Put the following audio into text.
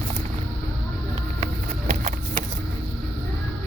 (no speech)